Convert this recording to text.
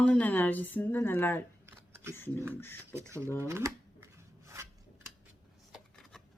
Anın enerjisinde neler düşünüyormuş bakalım.